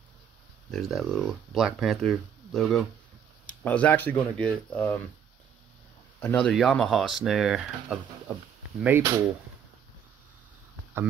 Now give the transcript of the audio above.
There's that little Black Panther logo. I was actually going to get another Yamaha snare, a maple.